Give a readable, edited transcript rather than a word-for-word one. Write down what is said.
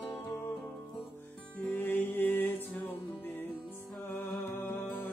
예정된 사람.